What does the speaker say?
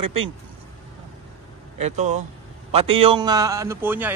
Repaint. Ito, pati yung ano po niya,